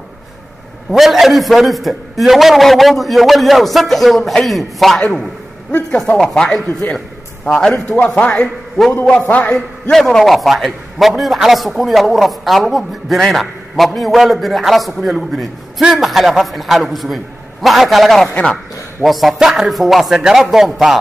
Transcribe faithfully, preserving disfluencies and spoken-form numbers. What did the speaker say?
Walalifu alifta iyo walwaawowdu iyo walyaa saddexdooda maxay yihiin? Faacil wey. Mid kasta waa faacilkii ficilka. Aliftu waa faacil, wowdu waa faacil, yaduna waa faacil. Mabniyun calaa sukuuniya lagu lagu binayna. Mabniyun waa la binay, calaa sukuuniya lagu binayy, fii maxali rafcin xaalo ku sugan yahi, maxalkaa laga rafcina. Wasatacrifu waase gara doontaa.